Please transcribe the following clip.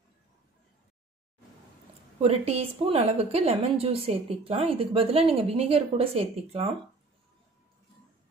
ஒரு டீஸ்பூன் அளவுக்கு lemon juice சேர்த்திக்கலாம். இதுக்கு பதிலாக நீங்கள் வினிகர் கூட சேர்த்திக்கலாம்.